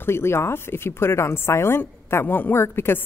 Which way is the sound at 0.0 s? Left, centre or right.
Left.